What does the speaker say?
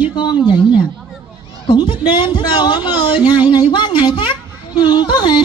Như con vậy nè, cũng thức đêm thức hôm, ngày này qua ngày khác, có hề.